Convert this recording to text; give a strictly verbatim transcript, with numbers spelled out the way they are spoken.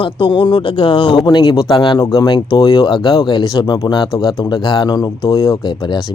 Atong unod, agaw. Ako po ning gibutangan og gamayng toyo, agaw, kay lisod man po nato atong daghanon og toyo kay parehas.